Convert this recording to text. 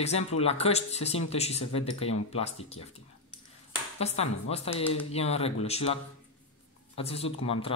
De exemplu, la căști se simte și se vede că e un plastic ieftin. Asta nu, asta e în regulă și ați văzut cum am tras.